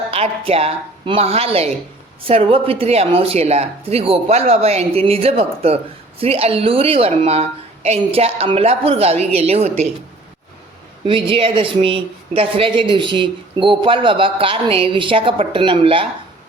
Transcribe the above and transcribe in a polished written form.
8च्या महालय सर्वपित्री अमावस्येला श्री गोपाल बाबा यांचे निजभक्त श्री अल्लुरी वर्मा यांच्या अमलापूर गावी गेले होते. विजयादशमी दसऱ्याच्या दिवशी गोपाल बाबा कारने विशाखापट्टणमला.